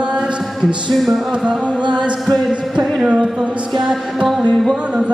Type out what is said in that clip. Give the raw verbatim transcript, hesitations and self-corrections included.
Lives, consumer of our own lives, greatest painter of our sky, only one of.